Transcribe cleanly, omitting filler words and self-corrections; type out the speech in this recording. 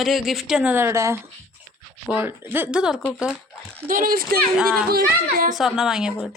ഒരു ഗിഫ്റ്റ് തന്നത് അവിടെ ഗോൾഡ്. ഇത് തുറക്കൊക്കെ. സ്വർണം വാങ്ങിയപ്പോൾ.